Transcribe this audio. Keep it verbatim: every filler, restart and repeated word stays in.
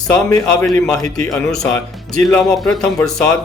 સામે આવેલી માહિતી અનુસાર જિલ્લામાં પ્રથમ વરસાદ.